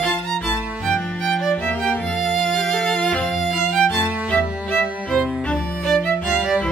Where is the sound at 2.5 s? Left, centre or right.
Centre; by 4.5 s left.